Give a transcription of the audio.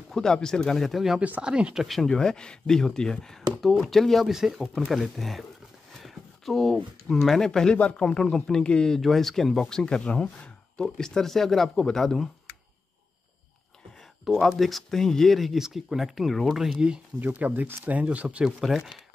खुद आप इसे लगाना चाहते हैं तो यहाँ पे सारे इंस्ट्रक्शन जो है दी होती है। तो चलिए अब इसे ओपन कर लेते हैं। तो मैंने पहली बार क्रॉम्पटन कंपनी के जो है इसकी अनबॉक्सिंग कर रहा हूँ। तो इस तरह से अगर आपको बता दूँ तो आप देख सकते हैं ये रहेगी इसकी कनेक्टिंग रोड रहेगी, जो कि आप देख सकते हैं जो सबसे ऊपर है।